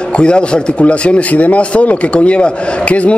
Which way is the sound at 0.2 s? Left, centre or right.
Left.